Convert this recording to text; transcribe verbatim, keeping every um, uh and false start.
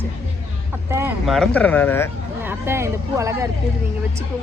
அத்தை. மறந்துடுறேன் நான். அத்தை, இந்த பூ அழகா இருக்குது, நீங்க வச்சுக்கோங்க.